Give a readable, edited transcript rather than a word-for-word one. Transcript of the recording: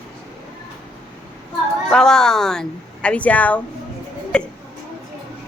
પવન, આવી જાઓ.